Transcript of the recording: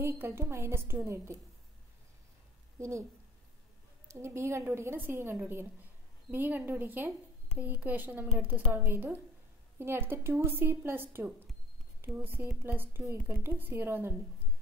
Equal to -2 എന്ന് കിട്ടി. ഇനി ബി കണ്ടുപിടിക്കണം, സി കണ്ടുപിടിക്കണം. ബി കണ്ടുപിടിക്കാൻ ഈ ഇക്വേഷൻ നമ്മളെടുത്ത് സോൾവ് ചെയ്തു. ഇനി അടുത്ത 2c plus 2, 2c plus 2 equal to 0 എന്നുണ്ട്.